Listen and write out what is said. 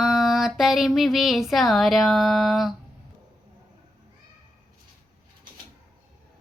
తరిమి వేశారా.